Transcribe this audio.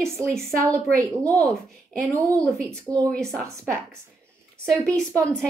Celebrate love in all of its glorious aspects. So be spontaneous.